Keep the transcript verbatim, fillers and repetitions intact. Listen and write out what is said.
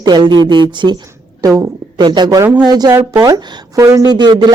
তেল দিয়ে দিয়েছি। তো তেলটা গরম হয়ে যাওয়ার পর ফোড়নে দিয়ে দিলাম।